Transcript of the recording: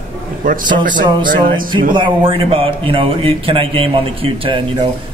It works perfectly. So nice, people that were worried about, you know, can I game on the Q10, you know,